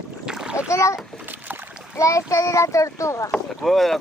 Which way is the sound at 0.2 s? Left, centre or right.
Centre.